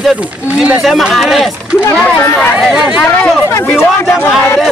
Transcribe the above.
Zetu zimesema arrest. Zimesema arrest. So we want them arrest.